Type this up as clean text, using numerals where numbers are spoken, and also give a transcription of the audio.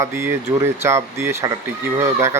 দিয়ে জোরে চাপ দিয়ে শাটারটি কীভাবে বেঁকা।